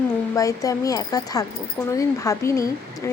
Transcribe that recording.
মুম্বাইতে আমি একা থাকবো, কোনো দিন ভাবিনি। আমি।